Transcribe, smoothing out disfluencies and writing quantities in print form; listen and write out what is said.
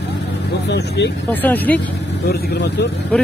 93lik. 93lik. 424.